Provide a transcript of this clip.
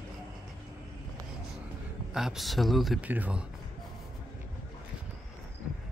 Absolutely beautiful.